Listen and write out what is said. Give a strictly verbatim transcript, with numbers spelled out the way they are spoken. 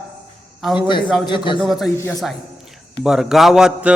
आहुरवाडी गावच्या खंडोबाचा इतिहास आहे. बरं, गावात.